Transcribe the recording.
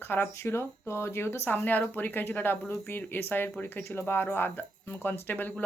খারাপ ছিল। তো যেহেতু সামনে আরও পরীক্ষা ছিল, ডাব্লিউবিপির এসআইয়ের পরীক্ষা ছিল বা আরও কনস্টেবলগুলো।